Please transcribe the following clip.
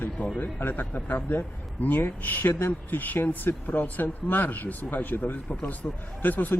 Tej pory, ale tak naprawdę nie 7000% marży. Słuchajcie, to jest po prostu.